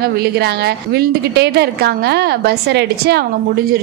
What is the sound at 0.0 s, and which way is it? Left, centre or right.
A woman's voice, right.